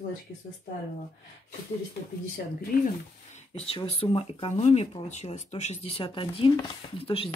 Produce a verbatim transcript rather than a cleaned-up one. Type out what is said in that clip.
Посылочки составила четыреста пятьдесят гривен, из чего сумма экономии получилась сто шестьдесят один, сто шестьдесят.